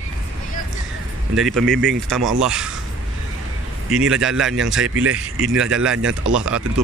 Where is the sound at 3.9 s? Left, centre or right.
Centre.